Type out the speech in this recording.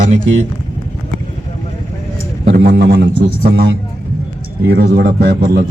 దానికి మరి మొన్న మనం చూస్తున్నాం, ఈరోజు కూడా పేపర్లో.